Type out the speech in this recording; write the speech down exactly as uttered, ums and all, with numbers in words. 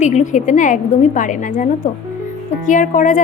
এগুলো খেতে না একদমই পারে না, জানো তো। তো কী আর করা যাবে।